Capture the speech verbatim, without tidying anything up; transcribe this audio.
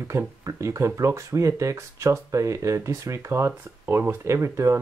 You can you can block three attacks just by uh, these three cards almost every turn.